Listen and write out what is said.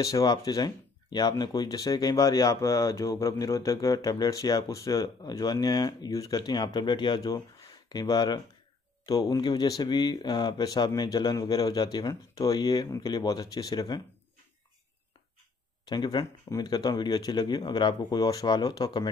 से हो आपसे चाहें, या आपने कोई जैसे कई बार या आप जो गर्भ निरोधक टैबलेट्स या कुछ जो अन्य यूज़ करती हैं आप टैबलेट या जो कई बार, तो उनकी वजह से भी पेशाब में जलन वगैरह हो जाती है फ्रेंड, तो ये उनके लिए बहुत अच्छी सिरप है। Thank you friend, उम्मीद करता हूँ वीडियो अच्छी लगी। अगर आपको कोई और सवाल हो तो कमेंट।